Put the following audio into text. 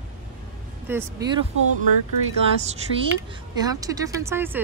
This beautiful mercury glass tree. They have two different sizes.